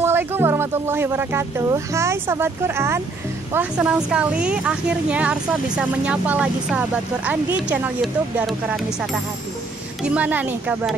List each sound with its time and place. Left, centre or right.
0.0 s a woman's voice: centre
10.0 s speech: centre